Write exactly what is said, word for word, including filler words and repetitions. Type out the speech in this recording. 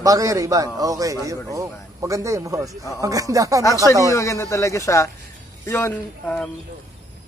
Bago yung Ray-Ban. Okay. Oo, bago Ayun. Oh, Ray-Ban. maganda yun, boss. Oo. Maganda nga ng katawan. Actually, maganda talaga siya. Yun, um,